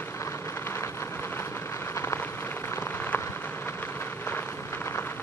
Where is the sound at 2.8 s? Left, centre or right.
Left.